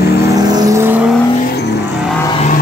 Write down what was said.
(no speech)